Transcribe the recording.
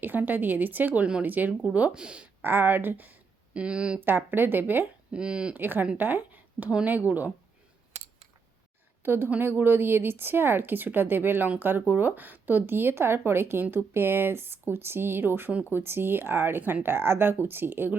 এখানটা দিয়ে দিচ্ছে গোলমরিচের গুঁড়ো, আর তারপরে দেবে এখানটায় ধনে গুঁড়ো। তো ধনে গুঁড়ো দিয়ে দিচ্ছে, আর কিছুটা দেবে লঙ্কার গুঁড়ো। তো দিয়ে তারপরে কিন্তু পেঁয়াজ কুচি, রসুন কুচি আর এখানটা আদা কুচি এগুলো।